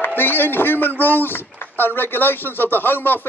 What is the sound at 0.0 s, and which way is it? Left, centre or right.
Speech, left.